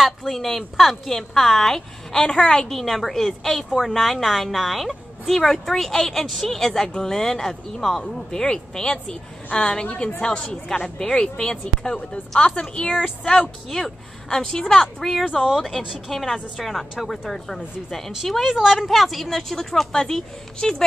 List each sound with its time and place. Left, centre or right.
0.3 s a woman's voice: centre; by 13.3 s left
13.4 s a woman's voice: centre
15.3 s speech: centre
16.1 s a woman's voice: centre
18.2 s speech: centre
18.9 s a woman's voice: centre